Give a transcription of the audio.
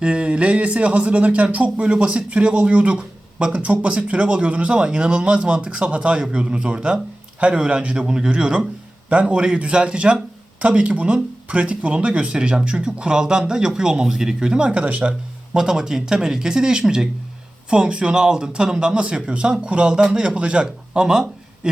LYS'ye hazırlanırken çok böyle basit türev alıyorduk. Bakın çok basit türev alıyordunuz ama inanılmaz mantıksal hata yapıyordunuz orada. Her öğrencide bunu görüyorum. Ben orayı düzelteceğim. Tabii ki bunun pratik yolunda göstereceğim. Çünkü kuraldan da yapıyor olmamız gerekiyor değil mi arkadaşlar? Matematiğin temel ilkesi değişmeyecek. Fonksiyonu aldın, tanımdan nasıl yapıyorsan kuraldan da yapılacak. Ama